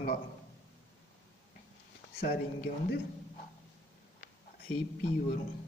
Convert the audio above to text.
Sorry, இங்கே வந்து IP வரும்.